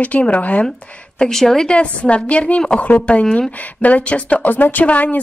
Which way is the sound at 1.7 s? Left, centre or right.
Left.